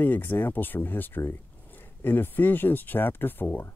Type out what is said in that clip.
Examples from history. In Ephesians chapter 4,